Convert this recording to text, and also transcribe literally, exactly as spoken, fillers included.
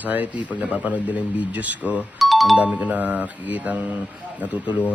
Society, pag napapanood nila yung videos ko, ang dami ko nakikitang natutulungan.